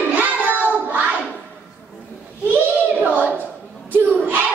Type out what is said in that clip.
Another wife. He wrote to